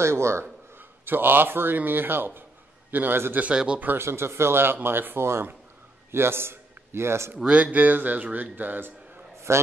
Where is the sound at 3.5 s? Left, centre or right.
Centre.